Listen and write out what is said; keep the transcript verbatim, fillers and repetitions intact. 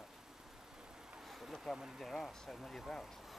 But look how many there are, so many about.